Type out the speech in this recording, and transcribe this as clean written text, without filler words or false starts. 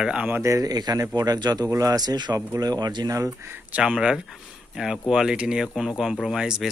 আর আমাদের এখানে প্রোডাক্ট যতগুলো আছে সবগুলো অরিজিনাল চামড়ার, কোয়ালিটি নিয়ে কোনো কম্প্রোমাইজ।